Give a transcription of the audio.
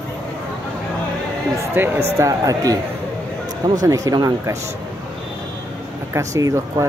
Usted está aquí. Estamos en el Jirón Ancash, a casi 2 cuadras.